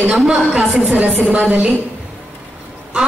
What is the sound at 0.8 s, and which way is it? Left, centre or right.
Speech, right.